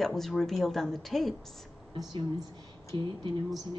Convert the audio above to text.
That was revealed on the tapes. Que tenemos en